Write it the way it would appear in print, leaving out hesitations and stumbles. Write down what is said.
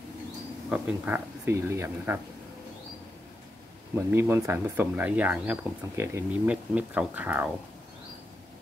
ก็เป็นพระสี่เหลี่ยมนะครับ เหมือนมีมวลสารผสมหลายอย่างนะผมสังเกตเห็นมีเม็ดขาวๆ